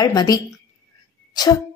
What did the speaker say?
மதி.